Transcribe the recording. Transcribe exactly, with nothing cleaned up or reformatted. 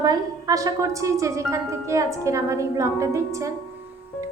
সবাই? আশা করছি যে যেখান থেকে আজকের আমার এই ব্লগটা দেখছেন।